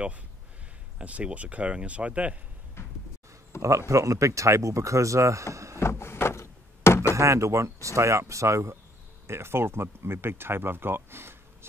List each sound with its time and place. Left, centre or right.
0.9 s speech: right
2.8 s a sound: left
3.6 s speech: right
5.8 s a sound: left
7.2 s speech: right
9.3 s speech: right